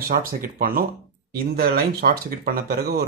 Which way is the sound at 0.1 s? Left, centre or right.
Right.